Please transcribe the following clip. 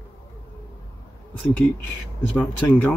I think each is about 10 gallons.